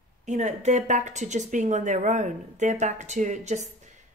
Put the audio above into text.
You know, they're back to just being on their own. They're back to just